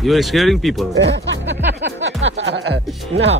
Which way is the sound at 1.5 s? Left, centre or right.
Right.